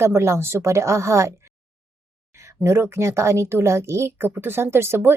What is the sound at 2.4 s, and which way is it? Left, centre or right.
A woman's voice, right.